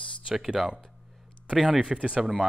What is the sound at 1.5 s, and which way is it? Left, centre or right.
Speech, centre.